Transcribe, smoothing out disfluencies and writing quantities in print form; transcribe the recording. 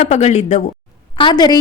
ಮಂಟಪಗಳಿದ್ದವು. ಆದರೆ.